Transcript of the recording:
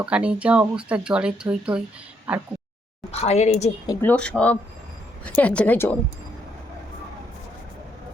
দোকানে যা অবস্থা, জলে থই থই। আর ভাইয়ের এই যে এগুলো সব এক জায়গায় জল।